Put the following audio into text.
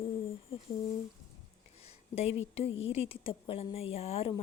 ದಯವಿಟ್ಟು ಈ ರೀತಿ ತಪ್ಪುಗಳನ್ನು ಯಾರು.